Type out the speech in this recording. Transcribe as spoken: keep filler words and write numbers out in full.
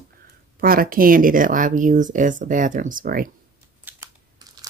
Prada candy that I use as a bathroom spray.